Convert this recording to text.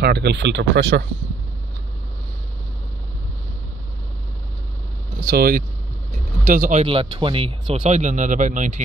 Particle filter pressure. So it does idle at 20, so it's idling at about 19.